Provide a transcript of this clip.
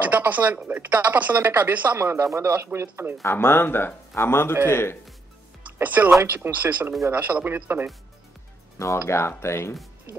Que tá passando na minha cabeça a Amanda. A Amanda eu acho bonita também. Amanda? Amanda o quê? É Celante com C, se eu não me engano. Eu acho ela bonita também. Nó, gata, hein?